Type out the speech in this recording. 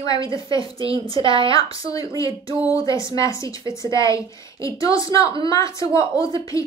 January the 15th today. I absolutely adore this message for today. It does not matter what other people